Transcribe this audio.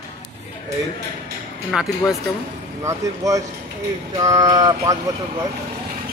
এই। নাতির বয়স কেমন? নাতির বয়স এই 4-5 বছর বয়স।